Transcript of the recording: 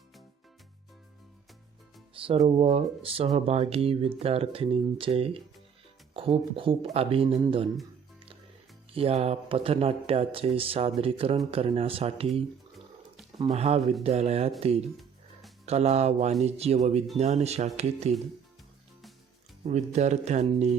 सर्व सहभागी विद्यार्थिनींचे खूप खूप अभिनंदन. या पथनाट्याचे सादरीकरण करण्यासाठी महाविद्यालयातील कला, वाणिज्य व विज्ञान शाखेतील विद्यार्थ्यांनी.